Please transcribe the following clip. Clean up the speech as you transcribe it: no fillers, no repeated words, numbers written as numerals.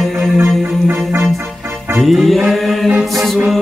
The ants.